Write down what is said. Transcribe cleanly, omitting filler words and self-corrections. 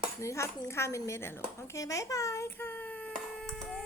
หนูชอบกินข้าวเม็ดๆเหรอลูกโอเค บ๊ายบายค่ะ